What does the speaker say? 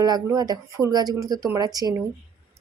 লাগলো। আর দেখো ফুল গাছগুলো তো তোমরা চেনোই।